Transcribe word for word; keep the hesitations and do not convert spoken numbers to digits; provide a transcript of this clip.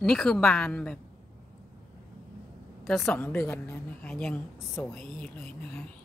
นี่คือบานแบบ จะสองเดือนแล้วนะคะ ยังสวยอยู่เลยนะคะ